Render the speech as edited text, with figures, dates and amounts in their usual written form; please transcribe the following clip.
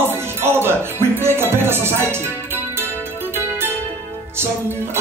Each other, we make a better society. Some.